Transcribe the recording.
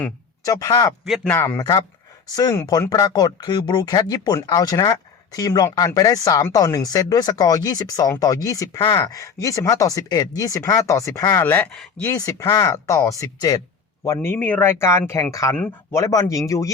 เจ้าภาพเวียดนามนะครับ ซึ่งผลปรากฏคือบลูแคทญี่ปุ่นเอาชนะทีมลองอันไปได้ 3-1 เซตด้วยสกอร์ 22-25 25-11 25-15 และ 25-17 วันนี้มีรายการแข่งขันวอลเลย์บอลหญิงU